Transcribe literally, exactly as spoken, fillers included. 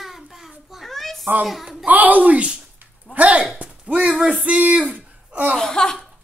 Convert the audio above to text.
Um, holy sh- Hey, we've received, uh,